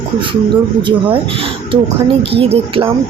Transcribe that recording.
খুব সুন্দর পুজো হয়। তো ওখানে গিয়ে দেখলাম।